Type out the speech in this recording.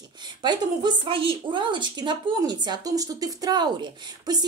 Поэтому вы своей Уралочке напомните о том, что ты в трауре.